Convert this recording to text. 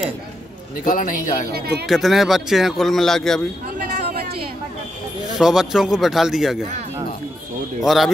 निकाला नहीं जाएगा। तो कितने बच्चे हैं कुल मिला के अभी? 100 बच्चे हैं। 100 बच्चों को बैठा दिया गया। और अभी।